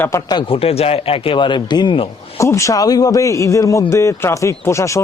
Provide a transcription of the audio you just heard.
ব্যাপারটা ঘটে যায় একেবারে ভিন্ন। খুব স্বাভাবিকভাবে ঈদের মধ্যে ট্রাফিক প্রশাসন।